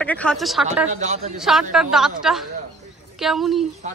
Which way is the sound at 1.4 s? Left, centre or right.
Centre.